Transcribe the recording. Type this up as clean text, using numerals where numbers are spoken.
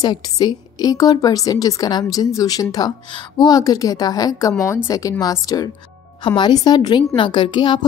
Sect से एक और पर्सन जिसका नाम जिन जूशन था, वो आकर कहता है, come on second master, हमारे साथ ड्रिंक ना करके आप।